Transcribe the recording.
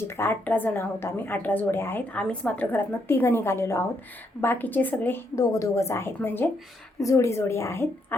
जितका 18 जण आहोत आम्ही, 18 जोड्या आहेत. आम्हीच मात्र घरातनं तिघं निघालेलो आहोत, बाकीचे सगळे दोघं दोघंच आहेत, म्हणजे जोडी जोडी आहेत.